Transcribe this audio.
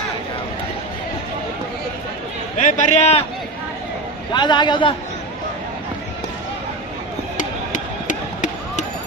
ए पर्या, जा जा जा.